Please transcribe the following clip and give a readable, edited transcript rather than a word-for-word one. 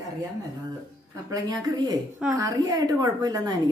അറിയാൻ മേല അത്. കപ്പളങ്ങാക്കറിയേ കറിയായിട്ട് കുഴപ്പമില്ലെന്നാ എനിക്ക്.